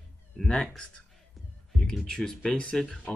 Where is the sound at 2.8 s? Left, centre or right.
Left.